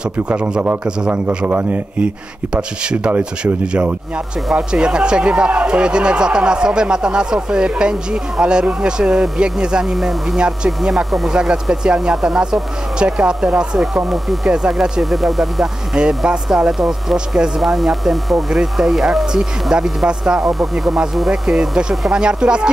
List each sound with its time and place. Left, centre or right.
0.3 s speech: centre
1.1 s a man's voice: right
2.5 s speech: centre
14.0 s speech: centre